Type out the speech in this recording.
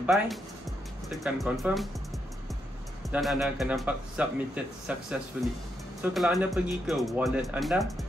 Buy, tekan confirm dan anda akan nampak submitted successfully. So kalau anda pergi ke wallet anda,